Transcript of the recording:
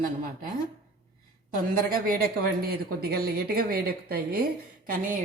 అనమాట. తొందరగా వేడెక్కవండి, ఇది కొద్దిగా లేటుగా వేడెక్కుతాయి, కానీ.